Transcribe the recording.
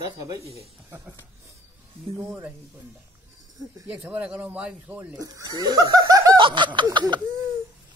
10 हवे की है। दो रही गुंडा। एक सबर करो मार छोड़ ले।